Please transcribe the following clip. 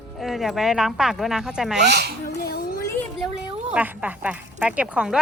เออเดี๋ยวไปล้างปากด้วยนะเข้าใจไหม เร็วๆรีบเร็ว ไปไปไปไปเก็บของด้วย